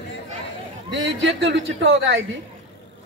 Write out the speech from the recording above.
Di jéggalu ci toogaay bi.